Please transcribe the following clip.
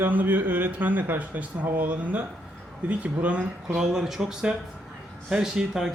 İranlı bir öğretmenle karşılaştım havaalanında. Dedi ki buranın kuralları çok sert. Her şeyi takip